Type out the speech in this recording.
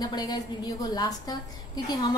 पड़ेगा इस वीडियो को लास्ट तक, क्योंकि हम।